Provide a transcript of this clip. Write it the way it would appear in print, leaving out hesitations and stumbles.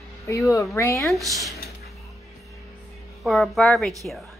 Are you a ranch or a barbecue?